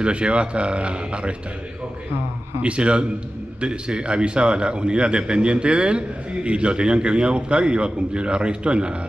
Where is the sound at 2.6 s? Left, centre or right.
Right.